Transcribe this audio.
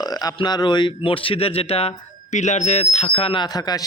আপনার ওই মসজিদের যেটা পিলার যে থাকা না থাকা।